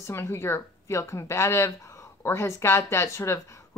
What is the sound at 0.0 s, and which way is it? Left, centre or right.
Speech, left.